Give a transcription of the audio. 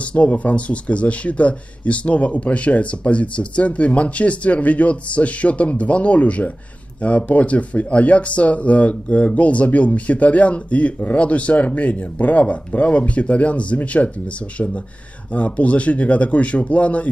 Снова французская защита и снова упрощается позиция в центре. Манчестер ведет со счетом 2-0 уже против Аякса. Гол забил Мхитарян и радуйся, Армения. Браво, браво, Мхитарян, замечательный совершенно полузащитник атакующего плана.